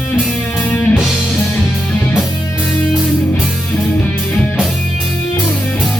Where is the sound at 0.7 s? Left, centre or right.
Left.